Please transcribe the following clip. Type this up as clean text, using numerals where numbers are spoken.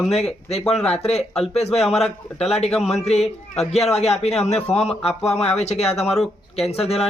અમને તે પણ રાત્રે અલ્પેશભાઈ અમારા તલાટી કમ મંત્રી 11 વાગે આપીને અમને ફોર્મ આપવામાં આવે છે કે આ તમારું કેન્સલ થયેલા.